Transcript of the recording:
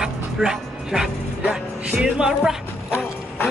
Ra, ra, ra. She's my ra.